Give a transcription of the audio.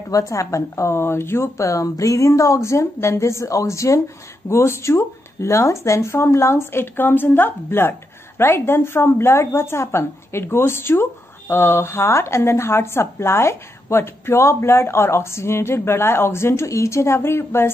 What's happened? You breathe in the oxygen, then this oxygen goes to lungs, then from lungs it comes in the blood, right? Then from blood what's happened? It goes to heart, and then heart supply what? Pure blood or oxygenated blood, oxygen to each and every